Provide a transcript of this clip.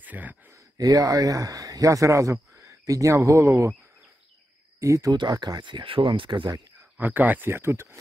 Я зразу підняв голову, і тут акація. Що вам сказати? Акація. Тут.